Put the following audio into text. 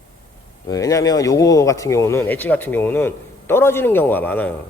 왜냐면 요거 같은 경우는 엣지 같은 경우는 떨어지는 경우가 많아요.